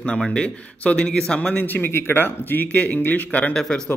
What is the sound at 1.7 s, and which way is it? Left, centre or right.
Speech, left.